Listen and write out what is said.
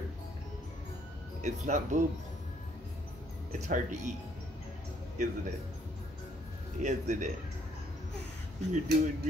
It's not boob. It's hard to eat, isn't it? Isn't it? You're doing